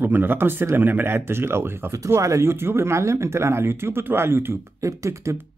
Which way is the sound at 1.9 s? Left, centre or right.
Right.